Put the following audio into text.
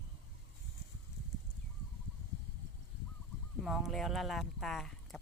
มองแล้วละลานตากับ